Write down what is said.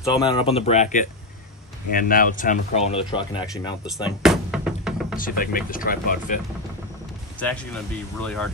It's all mounted up on the bracket, and now it's time to crawl into the truck and actually mount this thing. See if I can make this tripod fit. It's actually going to be really hard.